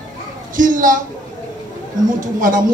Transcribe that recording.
Kila mtu mwanamke.